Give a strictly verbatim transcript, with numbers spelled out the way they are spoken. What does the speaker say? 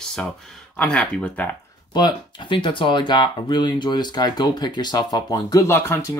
So I'm happy with that. But I think that's all I got. I really enjoy this guy. Go pick yourself up one. Good luck hunting.